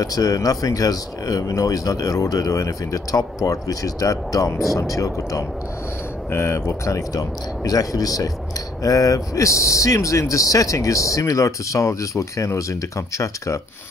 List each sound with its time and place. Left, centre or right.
0.0 s speech: left
6.3 s speech: left